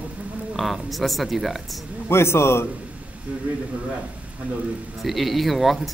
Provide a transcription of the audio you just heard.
So let's not do that. Wait, so So you can walk into